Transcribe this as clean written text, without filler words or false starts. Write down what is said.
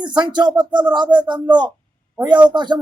సంక్షేమ పథకాలు రాబోయే కాలంలో పోయే అవకాశం.